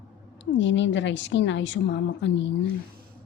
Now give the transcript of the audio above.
Yan yung dry skin, ay sumama kanina.